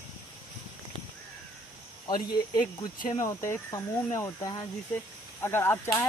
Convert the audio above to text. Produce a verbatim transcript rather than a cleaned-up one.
और ये एक गुच्छे में होते हैं, एक समूह में होते हैं, जिसे अगर आप चाहें।